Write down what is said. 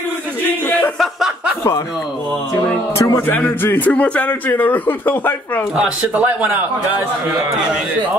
Fuck. No. Too much energy. Too much energy in the room. The light broke. Oh shit, the light went out, guys.